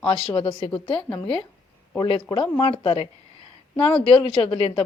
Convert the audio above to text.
ಆಶೀರ್ವಾದ ಸಿಗುತ್ತೆ, ನಮಗೆ ಒಳ್ಳೇದು ಕೂಡ ಮಾಡ್ತಾರೆ. ನಾನು ದೇವ್ರ ವಿಚಾರದಲ್ಲಿ ಅಂತ.